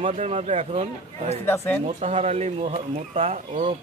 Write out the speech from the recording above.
আমাদের মাঝে এখন উপস্থিত আছেন মোতাহার আলী মোতা।